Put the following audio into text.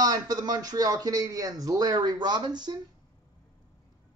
For the Montreal Canadiens, Larry Robinson.